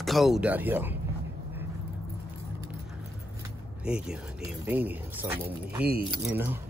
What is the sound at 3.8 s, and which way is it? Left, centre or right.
Speech, centre.